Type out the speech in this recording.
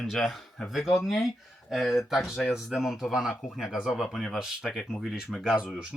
Będzie wygodniej. Także jest zdemontowana kuchnia gazowa, ponieważ, tak jak mówiliśmy, gazu już